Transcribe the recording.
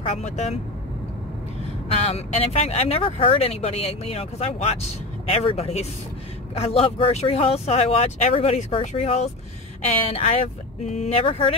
Problem with them. And in fact, I've never heard anybody, you know, because I watch everybody's. I love grocery hauls, so I watch everybody's grocery hauls, and I have never heard